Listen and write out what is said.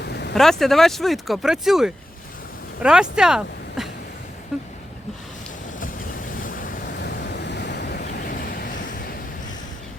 Растя, давай швидко, працюй. Растя!